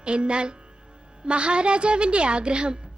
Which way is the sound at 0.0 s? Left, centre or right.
Right.